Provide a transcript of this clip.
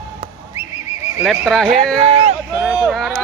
Lap terakhir, saudara-saudara.